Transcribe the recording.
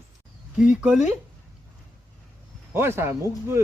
কি ক'লি? হয় ছাৰ, মোক।